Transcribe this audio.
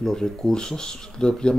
Los recursos,